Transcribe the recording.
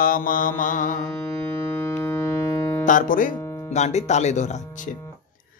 মা মা। তারপরে গানটি তালে ধরা হচ্ছে।